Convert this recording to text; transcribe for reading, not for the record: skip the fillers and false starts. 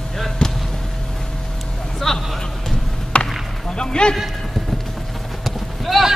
Hocam geç.